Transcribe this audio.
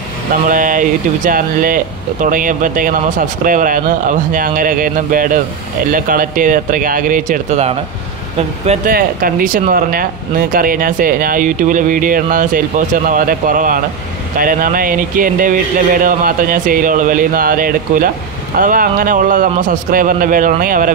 നമ്മളെ YouTube channel തുടങ്ങിയപ്പോഴത്തേക്ക് നമ്മൾ സബ്സ്ക്രൈബറായിരുന്നു. അപ്പോൾ ഞാൻ അങ്ങനെ കയ്യിൽ നിന്ന് ബേഡ് എല്ലാം കളക്ട് ചെയ്ത് അത്രയ്ക്ക് ആഗ്രഹിച്ചെടുത്തതാണ്. അപ്പം ഇപ്പോഴത്തെ കണ്ടീഷൻ എന്ന് പറഞ്ഞാൽ നിങ്ങൾക്കറിയാം, ഞാൻ യൂട്യൂബിൽ വീഡിയോ ഇടുന്ന സെയിൽ പോസ്റ്റ് ഇടുന്ന വളരെ കുറവാണ്. കാര്യം എന്ന് പറഞ്ഞാൽ എനിക്ക് എന്റെ വീട്ടിലെ ബേഡുകൾ മാത്രമേ ഞാൻ സെയിൽ ചെയ്യുള്ളൂ, വെളിയിൽ നിന്ന് ആരെയും എടുക്കില്ല. അഥവാ അങ്ങനെ ഉള്ളത് നമ്മൾ സബ്സ്ക്രൈബറിന്റെ ബേഡുകളാണെങ്കിൽ അവരെ.